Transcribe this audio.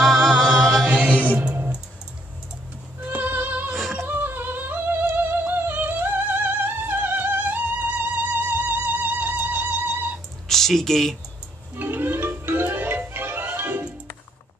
Cheeky.